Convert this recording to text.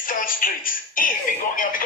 Stand straight. Irẹn figure khian, because